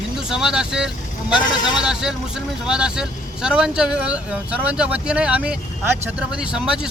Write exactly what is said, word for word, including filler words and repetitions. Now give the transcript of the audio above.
हिंदू समाज असेल, मराठा समाज असेल, मुस्लिम समाज असेल, सर्वांच्या सर्वांच्या वतीने आम्ही आज छत्रपती संभाजी.